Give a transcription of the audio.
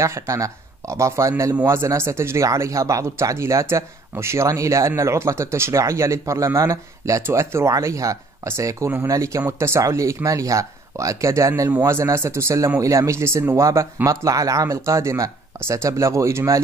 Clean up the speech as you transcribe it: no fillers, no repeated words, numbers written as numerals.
لاحقا. وأضاف أن الموازنة ستجري عليها بعض التعديلات، مشيرا إلى أن العطلة التشريعية للبرلمان لا تؤثر عليها وسيكون هنالك متسع لإكمالها. وأكد أن الموازنة ستسلم إلى مجلس النواب مطلع العام القادم وستبلغ إجمالي.